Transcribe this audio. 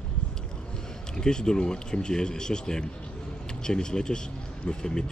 In case you don't know what kimchi is, it's just Chinese lettuce with the meat.